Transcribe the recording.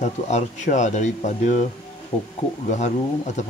Satu arca daripada pokok gaharu atau.